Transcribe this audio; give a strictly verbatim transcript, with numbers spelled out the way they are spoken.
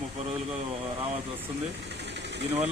ముప్పై రోజులకు రావాల్సి వస్తుంది. దీనివల్ల.